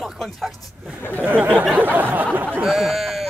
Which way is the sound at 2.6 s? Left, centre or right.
Centre.